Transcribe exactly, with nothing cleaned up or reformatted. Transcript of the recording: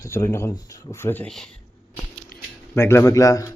তো চলুন এখন উপরে যাই। মেঘলা মেঘলা।